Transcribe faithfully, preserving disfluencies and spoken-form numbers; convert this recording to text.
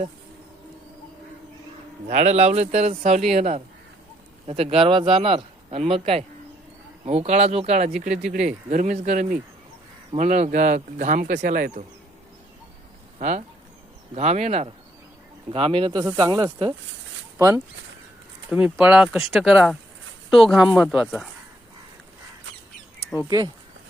झाडं लावले तरच सावली येणार, नाही तर गारवा जाणार. आणि मग काय, मग उकाळाच उकाळा, जिकडे तिकडे गरमीच गरमी. म्हणून ग- घाम कशाला येतो? हा, घाम येणार. घाम येणं तसं चांगलं असतं, पण तुम्ही पळा, कष्ट करा, तो घाम महत्वाचा. ओके.